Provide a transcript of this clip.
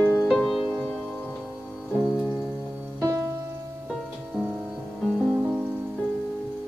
(no speech)